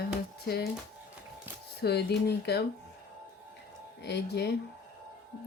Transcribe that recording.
হচ্ছে সৌদি নিকাব, এই যে।